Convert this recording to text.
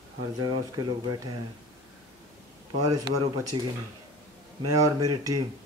हर जगह उसके लोग बैठे हैं, पर इस बार वो बचेगी नहीं। मैं और मेरी टीम।